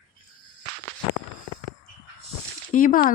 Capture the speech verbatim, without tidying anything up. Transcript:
ഈ ഭാഗം.